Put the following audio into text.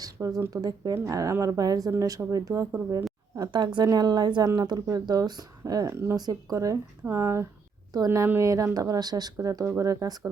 পর্যন্ত দেখবেন। আর আমার ভাইয়ের জন্য সবাই দোয়া করবেন, তাক জানি আল্লাহ জান্নাতুল ফেরদৌস নসিব করে। আর তো আমি রান্না বাড়া শেষ করে তো ঘরে কাজ।